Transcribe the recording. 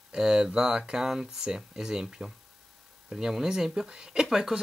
Vacanze, esempio. Prendiamo un esempio. E poi cosa